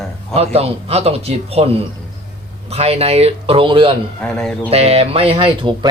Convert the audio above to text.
เฮาต้องฉีดพ่นภายในโรงเรือน ภายในโรง แต่ไม่ให้ถูกแป